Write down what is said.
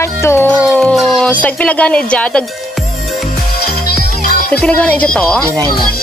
Artos. Tagpila gani dya? Tagpila gani dya to? 399.